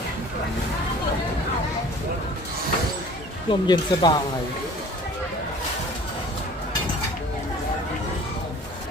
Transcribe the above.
ลมเย็นสบาย